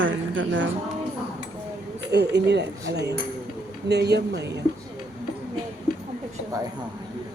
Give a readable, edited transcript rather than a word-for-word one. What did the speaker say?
ารกับน้ำ เออไอ้นี่แหละอะไรอะ เนื้อเยื่อใหม่อะ ตายห่า